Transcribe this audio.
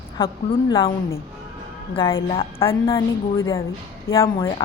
हाकलून लावू नये. गायला अन्न आणि गूळ द्यावे. यामुळे.